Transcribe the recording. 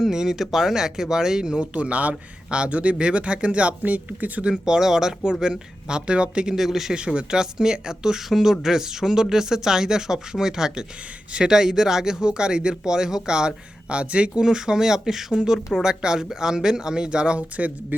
নিয়ে নিতে পারেন, একেবারেই নতুন। আর যদি ভেবে থাকেন যে আপনি একটু কিছুদিন পরে অর্ডার করবেন, ভাবতে ভাবতে কিন্তু এগুলো শেষ হবে। ট্রাস্ট মি, এত সুন্দর ড্রেস, সুন্দর ড্রেসের চাহিদা সবসময় থাকে, সেটা ঈদের আগে হোক আর ঈদের পরে হোক, আর যে কোনো সময় আপনি সুন্দর প্রোডাক্ট আনবেন। আমি যারা হচ্ছে